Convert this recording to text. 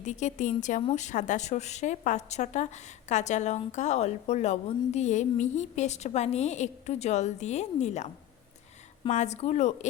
এদিকে 3 চামচ সাদা সর্ষে, 5-6টা কাঁচা লঙ্কা, অল্প লবণ দিয়ে মিহি পেস্ট বানিয়ে একটু জল দিয়ে নিলাম। মাছগুলো।